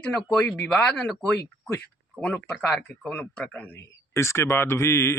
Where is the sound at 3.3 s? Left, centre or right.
Centre.